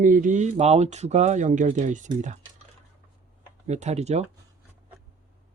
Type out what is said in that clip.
mount가 연결되어 있습니다. 메탈이죠.